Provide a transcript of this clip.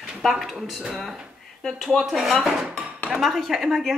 Backt und eine Torte macht. Da mache ich ja immer gerne.